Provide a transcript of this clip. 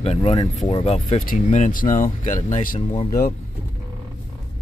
Been running for about 15 minutes now. Got it nice and warmed up.